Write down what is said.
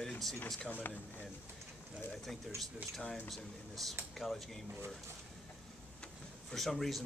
Didn't see this coming, and I think there's times in this college game where for some reason.